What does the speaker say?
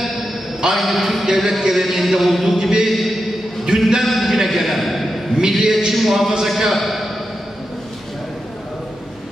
Aynı Türk devlet geleneğinde olduğu gibi dünden bugüne gelen milliyetçi muhafazakar.